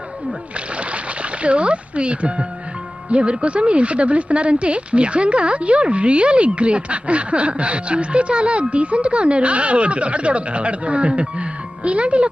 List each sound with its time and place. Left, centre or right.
0.5 s speech: right